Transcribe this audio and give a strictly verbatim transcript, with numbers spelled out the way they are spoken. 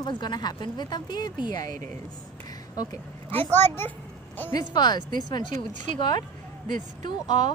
What's gonna happen with a baby Iris? Okay. This, I got this. In This first. This one she she got this two of.